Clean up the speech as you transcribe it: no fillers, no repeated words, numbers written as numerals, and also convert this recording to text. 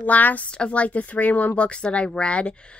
Last of like the 3-in-1 books that I read.